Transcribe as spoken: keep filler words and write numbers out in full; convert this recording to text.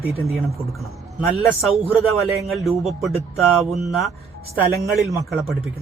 എന്ത് ചെയ്യണം? കൊടുക്കണം. നല്ല സൗഹൃദ വലയങ്ങൾ രൂപപ്പെടുത്താവുന്ന സ്ഥലങ്ങളിൽ മക്കളെ പഠിപ്പിക്കണം.